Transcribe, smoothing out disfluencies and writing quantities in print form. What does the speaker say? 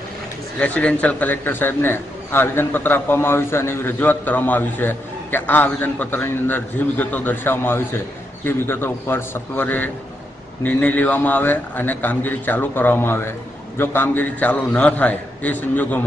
Residential collector સાહેબને આ આવેદનપત્ર આપવામાં આવ્યું છે અને એવી રજૂઆત કરવામાં આવી છે કે આ આવેદનપત્રની અંદર જે વિગતો દર્શાવવામાં આવી છે તે વિગતો ઉપર સત્વરે નિર્ણય લેવામાં આવે અને કામગીરી ચાલુ કરવામાં આવે. જો કામગીરી ચાલુ ન થાય એ સંજોગોમાં.